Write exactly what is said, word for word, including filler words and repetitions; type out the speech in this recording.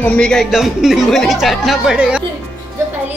Mummy का एकदम नींबू नहीं चाटना पड़ेगा। जो पहली।